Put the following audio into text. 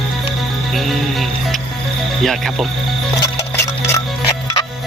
ยอดครับผม